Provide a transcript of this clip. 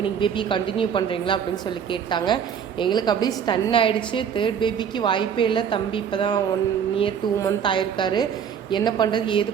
நீங்கள் baby continue பண்ணுறீங்களா அப்படின்னு சொல்லி கேட்டாங்க. எங்களுக்கு அப்படியே ஸ்டன் ஆகிடுச்சு. தேர்ட் பேபிக்கு வாய்ப்பே இல்லை. தம்பி இப்போ தான் 1 இயர் 2 மந்த் ஆயிருக்காரு. என்ன பண்ணுறது ஏது?